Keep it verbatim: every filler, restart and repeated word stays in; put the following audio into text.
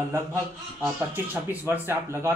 लगभग पच्चीस छब्बीस वर्ष से आप लगा।